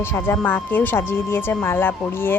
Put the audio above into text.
সাজা, মাকেও সাজিয়ে দিয়েছে মালা পরিয়ে।